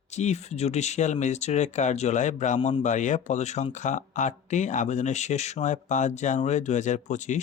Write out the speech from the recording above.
Chief judicial ম্যাজিস্ট্রেটের কার্যালয়, ব্রাহ্মণবাড়িয়া, পদসংখ্যা 8টি। আবেদনের শেষ সময় 5 জানুয়ারি 2025।